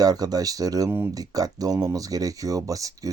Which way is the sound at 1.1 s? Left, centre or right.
Right.